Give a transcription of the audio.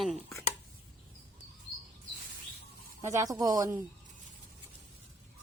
นะจ๊ะทุกคน